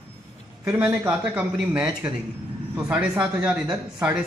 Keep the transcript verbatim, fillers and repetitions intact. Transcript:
फिर मैंने कहा था कंपनी मैच करेगी, तो साढ़े सात हज़ार इधर, साढ़े।